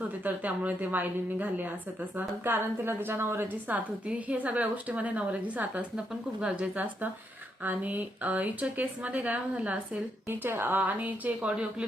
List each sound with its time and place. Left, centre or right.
0.3 s a woman's voice: right
7.6 s a woman's voice: right
10.2 s a woman's voice: right; by 11.9 s centre